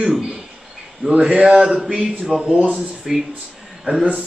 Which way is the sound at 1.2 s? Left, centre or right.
Right.